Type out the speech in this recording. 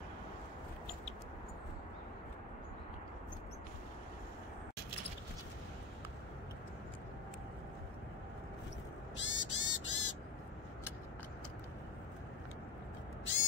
(no speech)